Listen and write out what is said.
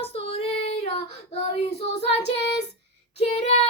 Torreira, Davinson Sanchez, Kerem.